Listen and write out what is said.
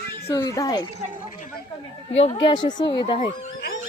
सुविधा आहे, योग्य अशी सुविधा आहे.